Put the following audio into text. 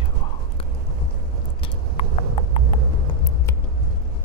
You're welcome.